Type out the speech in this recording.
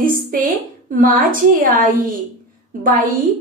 दिसते माझी आई. बाई.